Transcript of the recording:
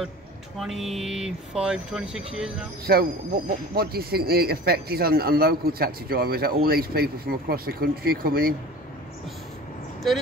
25, 26 years now. So what do you think the effect is on local taxi drivers, that all these people from across the country are coming in? There